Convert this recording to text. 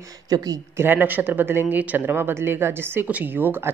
क्योंकि ग्रह नक्षत्र बदलेंगे, चंद्रमा बदलेगा, जिससे कुछ योग।